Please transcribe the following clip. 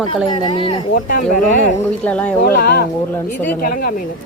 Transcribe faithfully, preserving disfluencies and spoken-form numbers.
மக்களை, இந்த மீன் எவ்வளோன்னு உங்கள் வீட்டிலலாம் எவ்வளோ இருக்கும் உங்கள் ஊரில்னு சொல்லுங்கள். கிழங்கா மீன்.